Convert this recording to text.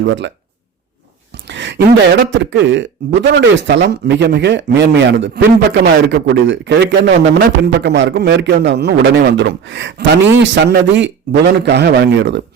சில்வர்ல. இந்த இடத்திற்கு புதனுடைய ஸ்தலம் மிக மிக மேன்மையானது. பின்பக்கமாக இருக்கக்கூடியது. கிழக்கேந்து வந்தோம்னா பின்பக்கமாக இருக்கும், மேற்கே வந்தோம்னா உடனே வந்துடும். தனி சன்னதி புதனுக்காக வழங்குகிறது.